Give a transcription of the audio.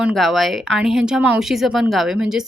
पण गाव आहे आणि ह्यांच्या मावशीचं पण गाव आहे. म्हणजे.